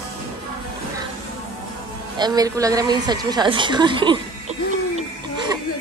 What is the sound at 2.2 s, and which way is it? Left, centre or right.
A woman's voice, centre.